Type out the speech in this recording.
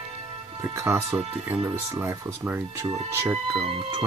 Picasso at the end of his life was married to a Czech